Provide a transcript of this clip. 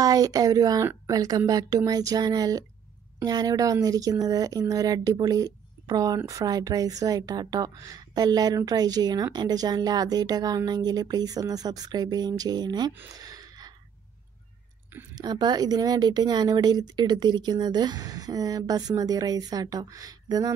Hi everyone, welcome back to my channel. ഞാനിവിടെ വന്നിരിക്കുന്നത് ഇന്നൊരു അടിപൊളി പ്രോൺ ഫ്രൈഡ് റൈസുമായിട്ടാട്ടോ. അപ്പോൾ എല്ലാവരും ട്രൈ ചെയ്യണം. എന്റെ ചാനൽ ആദ്യമായിട്ട് കാണണമെങ്കിൽ പ്ലീസ് ഒന്ന് സബ്സ്ക്രൈബ് ചെയ്യുകയും ചെയ്യണേ. അപ്പോൾ ഇതിന് വേണ്ടിയിട്ട് ഞാനിവിടെ എടുത്തിരിക്കുന്നത് ബസ്മതി റൈസാട്ടോ. ഇത്.